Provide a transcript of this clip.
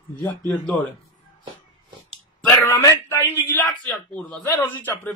Ja pierdolę. Permanentna inwigilacja, kurwa. Zero życia prywatnego.